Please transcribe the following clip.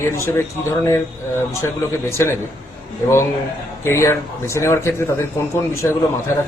হিসেবে কী ধরনের বিষয়গুলোকে বেছে নেবে এবং কেরিয়ার বেছে নেওয়ার ক্ষেত্রে তাদের কোন কোন বিষয়গুলো মাথায় রাখা।